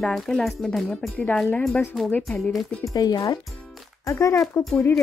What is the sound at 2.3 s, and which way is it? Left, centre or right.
Speech, centre.